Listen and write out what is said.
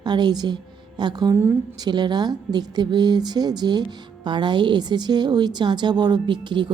আর এই যে এখন ছেলেরা দেখতে পেয়েছে যে পাড়ায় এসেছে ওই চাঁচা বরফ বিক্রি।